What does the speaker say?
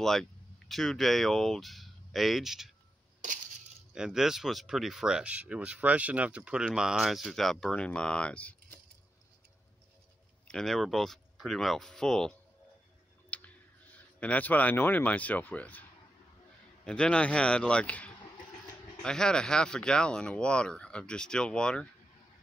Like 2-day old aged. And this was pretty fresh. It was fresh enough to put in my eyes without burning my eyes. And they were both pretty well full. And that's what I anointed myself with. And then I had a half a gallon of water, of distilled water.